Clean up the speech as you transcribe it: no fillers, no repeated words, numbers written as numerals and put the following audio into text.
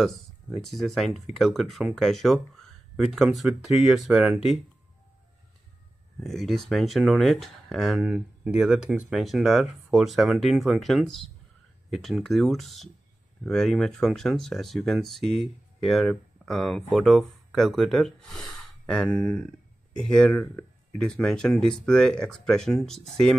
Which is a scientific calculator from Casio, which comes with 3 years warranty. It is mentioned on it, and the other things mentioned are for 17 functions. It includes very much functions, as you can see here, photo of calculator, and here it is mentioned display expression same.